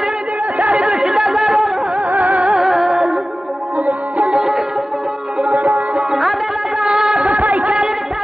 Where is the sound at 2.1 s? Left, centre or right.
Right.